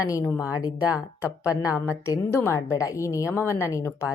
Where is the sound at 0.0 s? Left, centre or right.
Left.